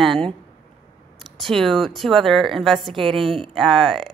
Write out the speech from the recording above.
To two other investigating